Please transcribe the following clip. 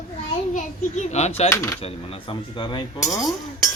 ஆ சரிம்மா சரிம்மா, நான் சமைச்சு தரேன் இப்போ.